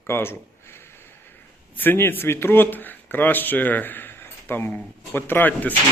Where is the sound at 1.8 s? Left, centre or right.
Left.